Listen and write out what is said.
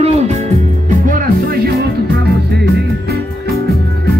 Corações de luto pra vocês, hein?